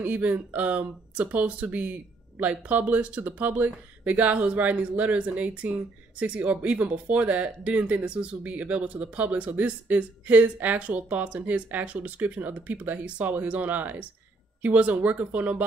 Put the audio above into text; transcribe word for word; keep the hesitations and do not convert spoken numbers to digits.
Even um, supposed to be like published to the public. The guy who was writing these letters in eighteen sixty or even before that didn't think this would be available to the public. So this is his actual thoughts and his actual description of the people that he saw with his own eyes. He wasn't working for nobody.